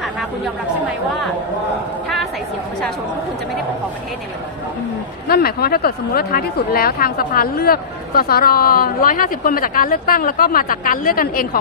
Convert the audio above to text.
ผ่านมาคุณยอมรับใช่ไหมว่า ถ้าอาศัยเสียงของประชาชนพวกคุณจะไม่ได้ปกครองประเทศในวันนี้ นั่นหมายความว่าถ้าเกิดสมมติว่าท้ายที่สุดแล้วทางสภาเลือกสสร150 คนมาจากการเลือกตั้ง แล้วก็มาจากการเลือกกันเองของ